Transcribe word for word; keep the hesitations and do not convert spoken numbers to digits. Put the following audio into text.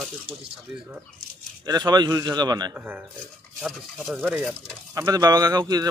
আছে পঁচিশ ছাব্বিশ ঘর। এরা সবাই ঝুড়ি ঢাকা বানায়? হ্যাঁ, ছাব্বিশ সাতাশ ঘর এই আর কি। আপনাদের বাবা কাকাও কি?